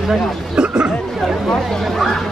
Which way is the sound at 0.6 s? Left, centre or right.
Right.